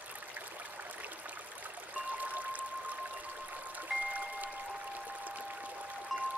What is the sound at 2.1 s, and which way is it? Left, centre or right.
Music, right.